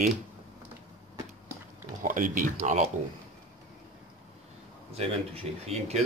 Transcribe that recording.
إيه، روحوا قلبين على طول زي ما أنتم شايفين كده.